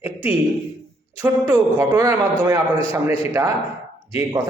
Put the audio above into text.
একটি ছোট্ট ঘটনার মাধ্যমে আপনাদের সামনে সেটা যে কথা।